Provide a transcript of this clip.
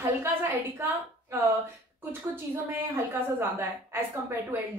हल्का सा एडिका कुछ कुछ चीज़ों में हल्का सा ज़्यादा है as compare to LD।